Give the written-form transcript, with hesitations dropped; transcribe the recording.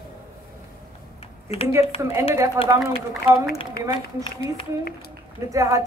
Wir sind jetzt zum Ende der Versammlung gekommen. Wir möchten schließen mit der